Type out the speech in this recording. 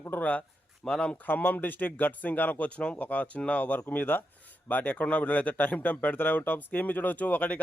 అనుకుంటున్నారా? మనం Khammam district gut సింగానికి వచ్చినాం ఒక చిన్న వర్క్ మీద. బట్ ఎక్కడున్నా వీడియోలు అయితే టైం టైం పెడుతూనే ఉంటాం. స్కీమ్ చూడవచ్చు. ఒకటి.